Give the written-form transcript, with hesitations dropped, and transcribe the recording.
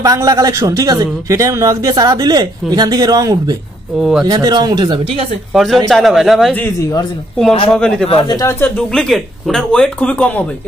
Bangla collection, ঠিক আছে, সেটা আমি নখ দিয়ে চারা দিলে এখান থেকে রং উঠবে। ও আচ্ছা, এখান থেকে রং উঠে যাবে, ঠিক আছে। অরিজিনাল চায়না ভাই না ভাই? জি জি, অরিজিনাল। প্রমাণ সহকারে নিতে পারবেন। যেটা হচ্ছে ডুপ্লিকেট, ওটার ওয়েট খুবই কম হবে।